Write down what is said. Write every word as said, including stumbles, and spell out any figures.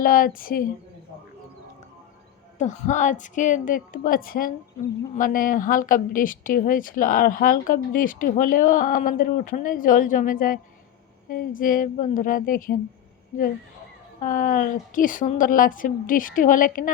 আছি। তো আজকে দেখতে পাচ্ছেন মানে হালকা বৃষ্টি হয়েছিল, আর হালকা বৃষ্টি হলেও আমাদের উঠোনে জল জমে যায়। এই যে বন্ধুরা দেখেন যে, আর কি সুন্দর লাগছে বৃষ্টি হলে কিনা।